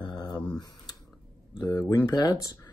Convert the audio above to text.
the wing pads.